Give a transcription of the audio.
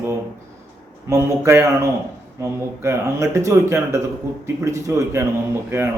മമ്മൂക്കയാണോ? മമ്മൂക്ക അങ്ങോട്ട് ചോദിക്കാനുണ്ട്, അതൊക്കെ കുത്തി പിടിച്ച് ചോദിക്കാണ്, മമ്മൂക്കയാണോ?